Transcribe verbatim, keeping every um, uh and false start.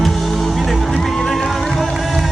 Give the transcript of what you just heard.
พี่หนึ่งกับพี่บีนะครับ Happy birthday.